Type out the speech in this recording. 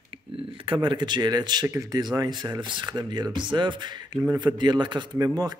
الكاميرا كتجي على هذا الشكل، design سهلة في الاستخدام ديالها بزاف. المنفذ ديال la carte mémoire.